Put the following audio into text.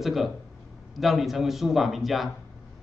这个，让你成为书法名家。